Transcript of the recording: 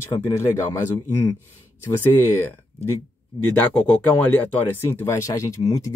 De Campinas legal, mas se você lidar com qualquer um aleatório assim, tu vai achar gente muito.